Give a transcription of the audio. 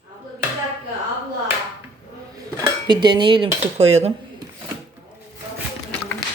Abla bir dakika abla. Bir deneyelim, su koyalım.